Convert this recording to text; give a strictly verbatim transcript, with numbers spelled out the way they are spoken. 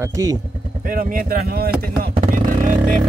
Aquí. Pero mientras no esté, no, mientras no esté.